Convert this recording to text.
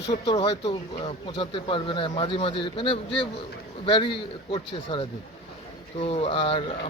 70 হয়তো পৌঁছাতে পারবে না, মাঝে মাঝে মানে যে ভ্যারি করছে সারাদিন। তো আর।